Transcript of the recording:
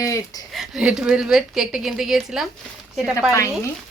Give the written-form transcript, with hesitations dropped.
Red velvet কেকটা কিনতে গিয়েছিলাম, সেটা পাইনি।